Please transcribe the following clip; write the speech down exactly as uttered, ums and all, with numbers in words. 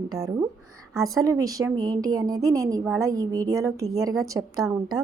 ఉంటారు. అసలు విషయం ఏంటి అనేది నేను ఇవాళ ఈ వీడియోలో క్లియర్గా చెప్తా ఉంటా.